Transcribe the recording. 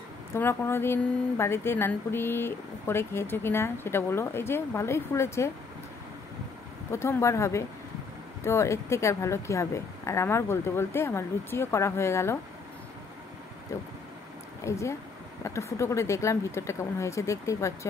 তোমরা কোনো দিন বাড়িতে নানপুরি করে খেয়েছো কি না সেটা বলো। এই যে ভালোই ফুলেছে, প্রথমবার হবে তো এর থেকে আর ভালো কী হবে। আর আমার বলতে বলতে আমার লুচিও করা হয়ে গেল। তো এই যে একটা ফুটো করে দেখলাম ভিতরটা কেমন হয়েছে, দেখতেই পাচ্ছ।